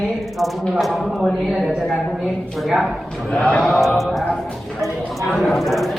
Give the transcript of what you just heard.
ขอบคุณสำหรับความร่วมมือวันนี้แล้วเดี๋ยวเจอกันพรุ่งนี้สวัสดีครับ ครับ